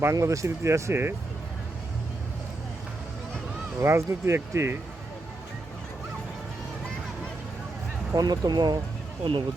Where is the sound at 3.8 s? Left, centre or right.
Right.